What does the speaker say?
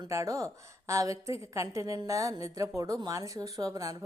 ఉంటాడో ఆ వ్యక్తికి కంటి నిండా నిద్రపోడు, మానసిక క్షోభను.